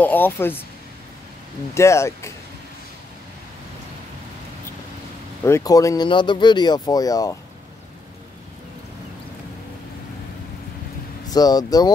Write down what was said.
Office deck, recording another video for y'all. So there.